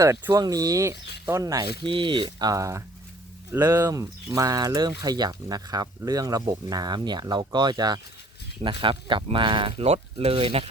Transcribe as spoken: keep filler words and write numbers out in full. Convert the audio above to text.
กิดช่วงนี้ต้นไหนที่ เริ่มมาเริ่มขยับนะครับ เรื่องระบบน้ำเนี่ยเราก็จะนะครับกลับมาลดเลยนะครับ